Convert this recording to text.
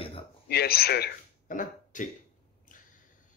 था आपको। Yes sir. है ना, ठीक।